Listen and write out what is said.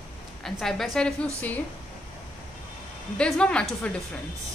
And side by side, if you see, there's not much of a difference.